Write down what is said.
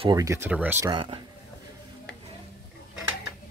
Before we get to the restaurant.